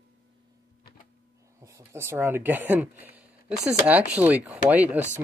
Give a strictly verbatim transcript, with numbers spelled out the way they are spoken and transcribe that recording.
I'll flip this around again. This is actually quite a smooth.